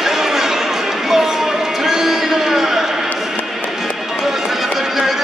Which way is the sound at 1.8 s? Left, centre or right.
Centre.